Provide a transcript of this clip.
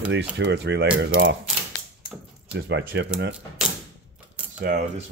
At least 2 or 3 layers off just by chipping it. So this